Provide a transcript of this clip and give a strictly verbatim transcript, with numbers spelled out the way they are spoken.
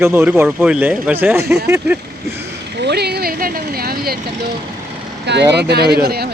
ഒന്നും ഒരു കുഴപ്പമില്ലേ, പക്ഷേ ഓടി ഇങ്ങ് വരുന്നുണ്ടെന്ന് ഞാൻ വിചാരിച്ചെന്തോ വേറെ എന്തിനാ വരുവാ? പറയാൻ.